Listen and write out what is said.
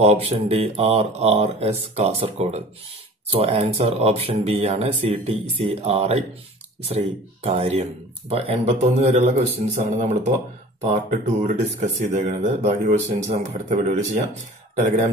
Option D RRS Kasaragod. So answer option B ആണ്, CTCRI Sreekaryam. അപ്പൊ 81 വരെയുള്ള questions ആണ് നമ്മളിപ്പോ പാർട്ട് 2 ഡിസ്കസ് ചെയ്തേക്കുന്നത്. ബാക്കി ക്വസ്റ്റ്യൻസ് നമുക്ക് അടുത്ത വീഡിയോയിൽ ചെയ്യാം. ടെലഗ്രാം.